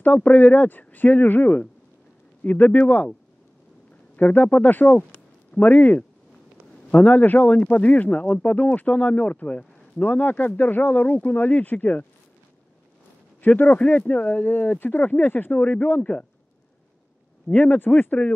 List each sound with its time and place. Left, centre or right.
0.0 s speech: left
4.2 s speech: left
13.4 s speech: left
17.6 s speech: left